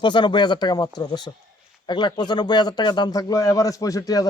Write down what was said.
95,000 টাকা মাত্র দর্শক, 1,95,000 টাকা দাম থাকলো, এভারেজ 65,000।